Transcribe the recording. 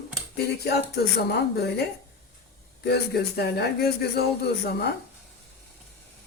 Bir iki attığı zaman böyle göz göz derler. Göz göz olduğu zaman.